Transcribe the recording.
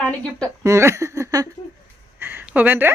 Gift. ಹೋಗನ್ರ.